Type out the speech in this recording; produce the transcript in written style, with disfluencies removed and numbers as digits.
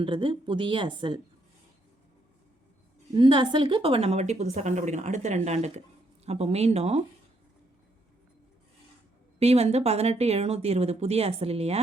புதிய அசல். இந்த அசலுக்கு இப்போ நம்ம வட்டி புதுசாக கண்டுபிடிக்கணும் அடுத்த 2 ஆண்டுக்கு. அப்போ மீண்டும் பி வந்து 18,720 புதிய அசல் இல்லையா?